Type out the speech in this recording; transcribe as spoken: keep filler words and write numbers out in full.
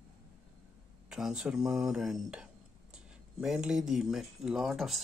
Transformer and mainly the lot of.